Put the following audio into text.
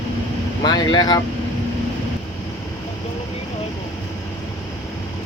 มาอีกแล้วครับ